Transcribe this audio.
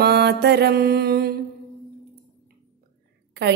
Mataram.